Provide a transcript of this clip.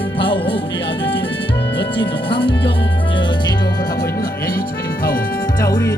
파워, 우리 아주 멋진 환경 제조업을 하고 있는 LH 그린파워. 자, 우리.